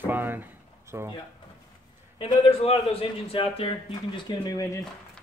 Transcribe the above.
Fine. So. Yeah. And though there's a lot of those engines out there, you can just get a new engine.